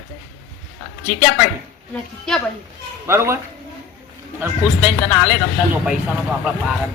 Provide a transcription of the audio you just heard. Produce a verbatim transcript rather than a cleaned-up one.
જીત્યા પછી. ના, જીત્યા પછી. બરોબર, અને ખુશ થઈને તને આલે. તમતાર જો પૈસાનો તો આપણા પાર જ.